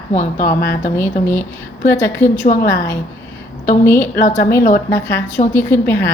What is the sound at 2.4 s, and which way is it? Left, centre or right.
Speech, left.